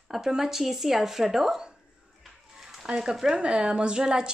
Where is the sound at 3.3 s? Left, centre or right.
Right.